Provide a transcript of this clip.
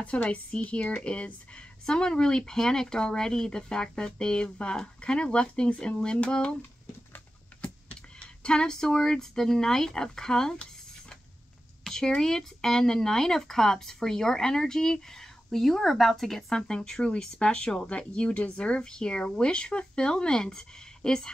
That's what I see here is someone really panicked already, the fact that they've kind of left things in limbo. Ten of Swords, the Knight of Cups, Chariot, and the Nine of Cups for your energy. You are about to get something truly special that you deserve here. Wish fulfillment is